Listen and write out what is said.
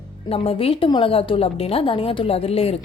நம்ம வீட்டு மிளகாத்தூள் அப்படின்னா தனியாத்தூள் அதிலே இருக்கும்.